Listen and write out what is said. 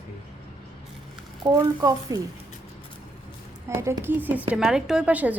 Cold coffee. হ্যাঁ, এটা কি সিস্টেম? আরেকটু ওই পাশে।